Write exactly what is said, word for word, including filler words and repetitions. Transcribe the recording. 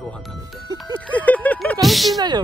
ご飯食べて。関係ないよ。